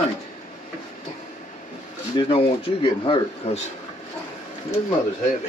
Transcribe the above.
I just don't want you getting hurt, because this mother's heavy.